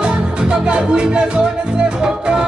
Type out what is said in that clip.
פתאום געגועים לזו.